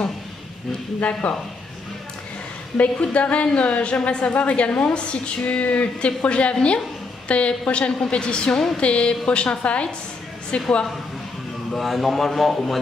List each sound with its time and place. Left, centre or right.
1.2 s a woman's voice: left
2.8 s a woman's voice: left
11.7 s a man's voice: centre